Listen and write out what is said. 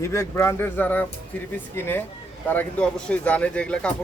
বিবেক ব্র্যান্ডের যারা three piece কিনে তারা কিন্তু অবশ্যই জানে যে এগুলা কাপড়।